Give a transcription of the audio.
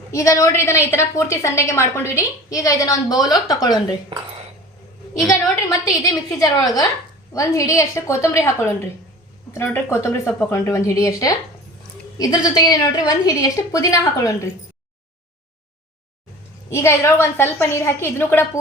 ಈಗ ನೋಡ್ರಿ, ಇದನ್ನ ಈ ತರ ಪೂರ್ತಿ ಸಣ್ಣಗೆ ಮಾಡ್ಕೊಂಡಿವಿ. ಈಗ ಇದನ್ನ ಒಂದು ಬೌಲ್ ಒಳಗೆ ತಕೊಳ್ಳೋಣ್ರಿ. ಈಗ ನೋಡ್ರಿ, ಮತ್ತೆ ಇದೇ ಮಿಕ್ಸಿ ಜಾರ್ ಒಳಗ ಒಂದ್ ಹಿಡಿ ಅಷ್ಟು ಕೊತ್ತಂಬರಿ ಹಾಕೊಳ್ಳೋಣ್ರಿ. ಮತ್ತೆ ನೋಡ್ರಿ, ಕೊತ್ತಂಬರಿ ಸೊಪ್ಪು ಹಾಕೊಂಡ್ರಿ ಒಂದ್ ಹಿಡಿ ಅಷ್ಟೇ. ಇದ್ರ ಜೊತೆಗೆ ನೋಡ್ರಿ, ಒಂದ್ ಹಿಡಿ ಅಷ್ಟು ಪುದೀನ ಹಾಕೊಳ್ಳೋಣ್ರಿ. ಈಗ ಇದ್ರೊಳಗೆ ಒಂದ್ ಸ್ವಲ್ಪ ನೀರ್ ಹಾಕಿ ಇದನ್ನು ಕೂಡ.